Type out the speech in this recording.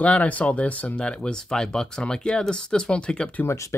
Glad I saw this and that it was $5, and I'm like, yeah, this won't take up too much space.